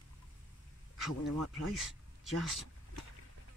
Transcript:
Caught in the right place, just.